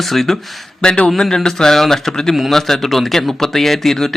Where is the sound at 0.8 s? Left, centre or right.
Centre.